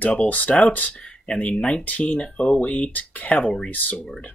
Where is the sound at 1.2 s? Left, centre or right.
Centre.